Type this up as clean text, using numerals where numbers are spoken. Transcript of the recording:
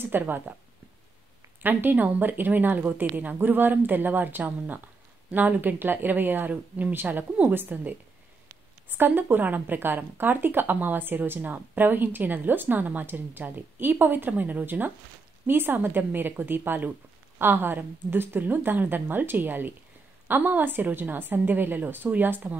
తర్వాత అంటే నవంబర్ 24వ తేదీన గురువారం తెల్లవారుజామున 4:26 ముగుస్తుంది. స్కంద పురాణం ప్రకారం కార్తీక అమావాస్య రోజున ప్రవహించే నదిలో స్నానమాచరించాలి. ఈ పవిత్రమైన రోజున మీ సామర్థ్యం మేరకు దీపాలు, ఆహారం, దుస్తులను దాన ధర్మాలు చేయాలి. అమావాస్య రోజున సంధ్యవేళలో సూర్యాస్తమయం.